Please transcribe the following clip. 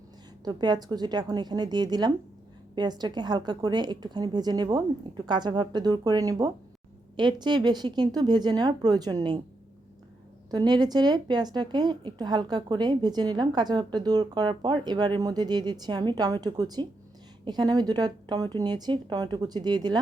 তো পেঁয়াজ কুচিটা এখন এখানে দিয়ে দিলাম। পেঁয়াজটাকে হালকা করে একটুখানি ভেজে নেব, একটু কাঁচা ভাবটা দূর করে নেব। এর চেয়ে বেশি কিন্তু ভেজে নেওয়ার প্রয়োজন নেই। তো নেড়ে চেড়ে পেঁয়াজটাকে একটু হালকা করে ভেজে নিলাম। কাঁচা ভাবটা দূর করার পর এবার এর মধ্যে দিয়ে দিচ্ছি আমি টমেটো কুচি। এখানে আমি দুটো টমেটো নিয়েছি, টমেটো কুচি দিয়ে দিলাম।